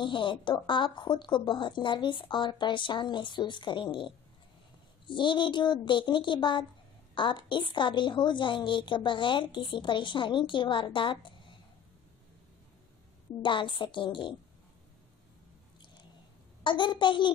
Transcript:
हैं तो आप ख़ुद को बहुत नर्वस और परेशान महसूस करेंगे। ये वीडियो देखने के बाद आप इस काबिल हो जाएंगे कि बग़ैर किसी परेशानी के वारदात डाल सकेंगे। अगर पहली